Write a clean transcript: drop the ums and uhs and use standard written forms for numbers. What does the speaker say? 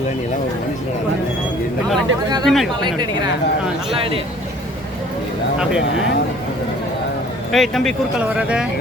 பின்னாடி பின்னாடி. அப்படியே. ஏய் தம்பி, குறுக்கால வராத.